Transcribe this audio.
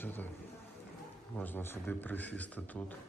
Можна собі присісти тут.